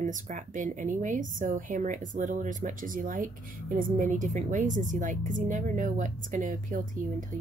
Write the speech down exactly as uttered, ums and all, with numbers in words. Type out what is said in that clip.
In the scrap bin anyways, so hammer it as little or as much as you like in as many different ways as you like, because you never know what's going to appeal to you until